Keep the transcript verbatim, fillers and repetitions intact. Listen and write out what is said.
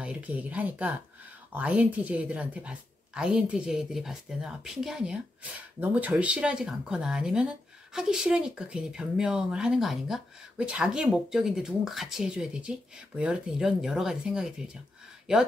이렇게 얘기를 하니까 아이엔티제이들한테 봤, 아이엔티제이들이 봤을 때는 아, 핑계 아니야? 너무 절실하지가 않거나 아니면은 하기 싫으니까 괜히 변명을 하는 거 아닌가? 왜 자기 목적인데 누군가 같이 해줘야 되지? 뭐 여하튼 이런 여러 가지 생각이 들죠.